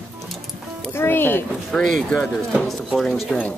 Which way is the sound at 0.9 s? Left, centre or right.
Left.